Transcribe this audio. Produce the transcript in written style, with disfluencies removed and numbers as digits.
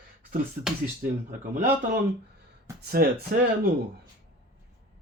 З 30-тисячним акумулятором. Це, ну,